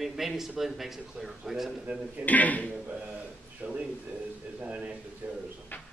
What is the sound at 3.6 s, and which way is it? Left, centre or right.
A man's voice, centre.